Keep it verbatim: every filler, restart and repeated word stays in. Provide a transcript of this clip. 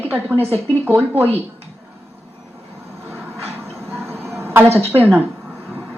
కట్టుకునే శక్తిని కోల్పోయి అలా చచ్చిపోయి ఉన్నాను.